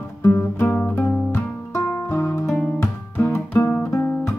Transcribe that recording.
(no speech)